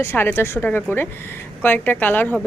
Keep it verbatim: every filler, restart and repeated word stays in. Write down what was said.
সাড়ে চারশো টাকা করে, কয়েকটা কালার হবে।